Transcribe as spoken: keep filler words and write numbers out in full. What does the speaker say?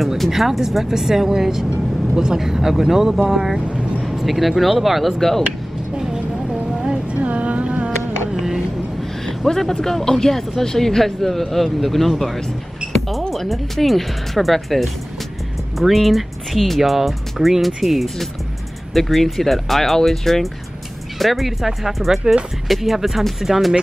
You can have this breakfast sandwich with like a granola bar. Speaking of granola bar, let's go. Another lifetime. Where's I about to go? Oh yes, I was about to show you guys the, um, the granola bars. Oh, another thing for breakfast. Green tea, y'all. Green tea. This is just the green tea that I always drink. Whatever you decide to have for breakfast, if you have the time to sit down and make